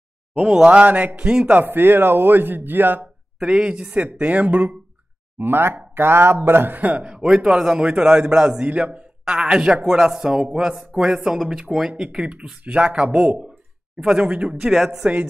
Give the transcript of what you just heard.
Vamos lá, né? Quinta-feira, hoje, dia 3 de setembro, macabra, 8 horas da noite, horário de Brasília. Haja coração, correção do Bitcoin e criptos já acabou? Vou fazer um vídeo direto, sem